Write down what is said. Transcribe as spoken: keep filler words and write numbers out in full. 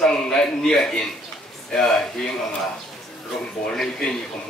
Sang na nia in ya hing anga rong bol nei ke ni khom.